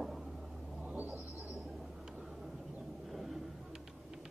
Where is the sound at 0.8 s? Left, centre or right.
Right.